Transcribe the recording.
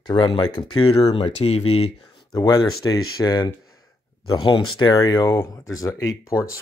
to run my computer, my TV, the weather station, the home stereo. There's an 8-port